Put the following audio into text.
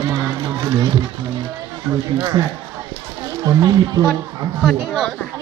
มานำเสนอผลิตภัณฑ์ UPZ วันนี้มีโปร3 ขวด คนที่หกค่ะ